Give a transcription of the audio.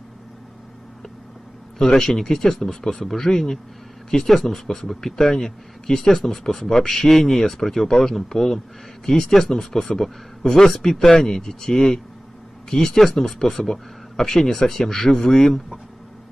Возвращение к естественному способу жизни, к естественному способу питания, к естественному способу общения с противоположным полом, к естественному способу воспитания детей, к естественному способу общения со всем живым.